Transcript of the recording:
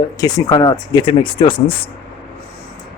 Kesin kanaat getirmek istiyorsanız.